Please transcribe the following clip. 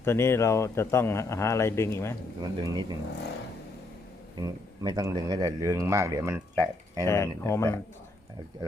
ตัวนี้เราจะต้องหาอะไรดึงอีกไหม มันดึงนิดหนึ่ง ดึงไม่ต้องดึงก็ได้ดึงมากเดี๋ยวมันแตะไอ้นั่น แตกหัวมัน